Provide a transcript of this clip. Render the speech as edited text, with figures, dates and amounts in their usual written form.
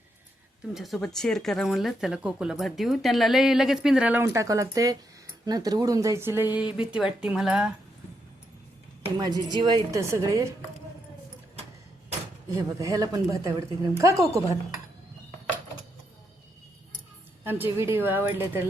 तुमच्यासोबत शेअर करा म्हणलं. त्याला कोकोला भात देऊ. त्यांना लई लगेच पिंजरा लावून टाकावं लागते, नंतर उडून जायची लई भीती वाटते मला. हे माझी जीवा इथं सगळे. हे बघा, ह्याला पण भात आवडते एकदम. खा कोको भात. आमचे व्हिडिओ आवडले तर.